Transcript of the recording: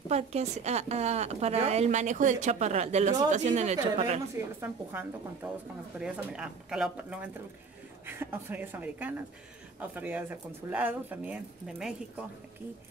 Para el manejo del chaparral, de la situación en el chaparral. Debemos, y lo está empujando con todos, con las autoridades americanas, no entre autoridades americanas, autoridades del consulado también de México, aquí.